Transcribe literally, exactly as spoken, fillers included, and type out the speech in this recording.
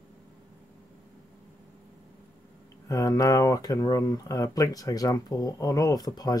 And now I can run a Blinkt example on all of the Pis.